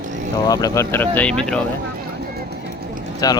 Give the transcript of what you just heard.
તો આપણે ઘર તરફ જઈએ મિત્રો હવે. ચાલો.